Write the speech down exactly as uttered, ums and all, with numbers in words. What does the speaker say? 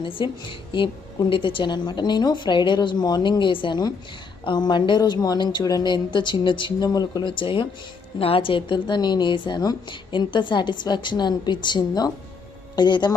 అనేసి ఈ కుండీ తెచ్చాను అనమాట. నేను ఫ్రైడే రోజు మార్నింగ్ వేసాను. మండే రోజు మార్నింగ్ చూడండి ఎంత చిన్న చిన్న మొలకలు వచ్చాయో. నా చేతులతో నేను వేసాను, ఎంత సాటిస్ఫాక్షన్ అనిపించిందో. ఇదైతే.